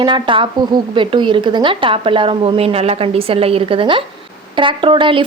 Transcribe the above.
ஏன்னா top hook பெட்டும் இருக்குதுங்க. Top எல்லாம் ரொம்பவுமே நல்ல கண்டிஷனில் இருக்குதுங்க. டிராக்டரோட.